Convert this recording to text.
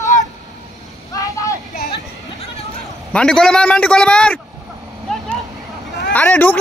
মান্ডি কোলে মার, মান্ডি কোলে মার। আরে ঢুক।